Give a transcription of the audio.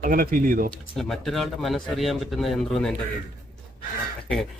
അങ്ങനെ ഫീൽ ചെയ്തോ? അല്ല, മറ്റൊരാളുടെ മനസ്സറിയാൻ പറ്റുന്ന യന്ത്രമൊന്നും എന്റെ കയ്യിലില്ല.